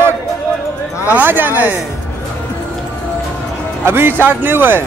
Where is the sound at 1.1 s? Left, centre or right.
Right.